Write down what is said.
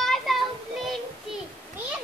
I found plenty.